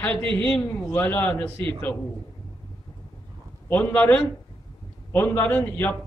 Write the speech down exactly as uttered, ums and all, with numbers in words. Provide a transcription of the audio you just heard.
Ahadihim ve la nasifehu. Onların onların yaptığı